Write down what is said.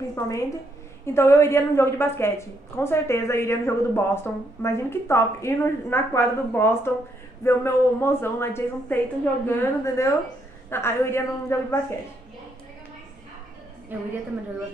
Principalmente. Então eu iria num jogo de basquete. Com certeza eu iria no jogo do Boston. Imagina que top. Ir na quadra do Boston, ver o meu mozão lá, Jayson Tatum, jogando, entendeu? Ah, eu iria num jogo de basquete. Eu iria também no jogo de